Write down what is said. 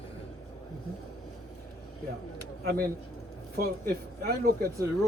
Yeah, I mean, if I look at the